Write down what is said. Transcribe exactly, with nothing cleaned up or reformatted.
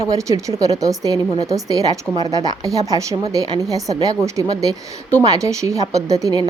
वर चिडचिड करत असते आणि म्हणत असते, राजकुमार दादा, ह्या भाषेमध्ये आणि ह्या सगळ्या गोष्टीमध्ये तू माझ्याशी ह्या पद्धतीने.